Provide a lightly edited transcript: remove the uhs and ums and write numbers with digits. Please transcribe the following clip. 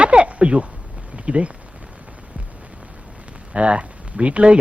ஐயோ இடிக்குதே. வீட்டுல.